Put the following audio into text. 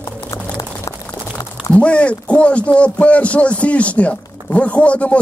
Ми кожного 1 січня виходимо.